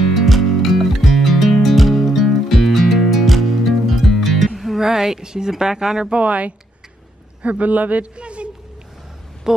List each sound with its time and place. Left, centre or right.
0.1 s music: centre
4.6 s speech: centre
6.2 s a man's voice: right